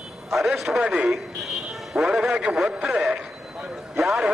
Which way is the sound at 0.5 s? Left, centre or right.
Centre.